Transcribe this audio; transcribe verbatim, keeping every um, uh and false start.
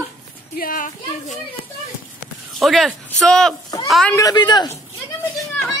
Yeah. Okay, so I'm gonna be the. You're gonna be doing a